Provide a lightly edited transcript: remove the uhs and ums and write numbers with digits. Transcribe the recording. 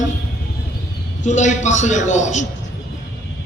July 5ই August.